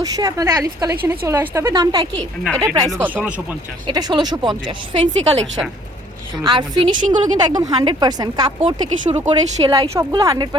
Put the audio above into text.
অবশ্যই আপনাদের আলিফ কালেকশনে চলে আসতে হবে। দামটা কি? এটা প্রাইস কত? 1650। এটা 1650, ফেন্সি কালেকশন। আর ফিনিশিং গুলো কিন্তু একদম 100%, কাপড় থেকে শুরু করে সেলাই সবগুলো 100।